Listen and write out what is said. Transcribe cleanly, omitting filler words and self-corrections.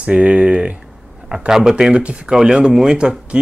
Você acaba tendo que ficar olhando muito aqui.